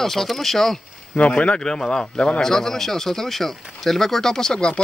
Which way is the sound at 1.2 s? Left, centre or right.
Centre.